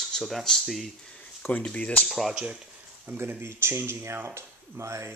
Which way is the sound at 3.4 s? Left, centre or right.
Right.